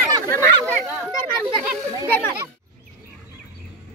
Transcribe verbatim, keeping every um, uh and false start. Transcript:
उधर मार, उधर मार।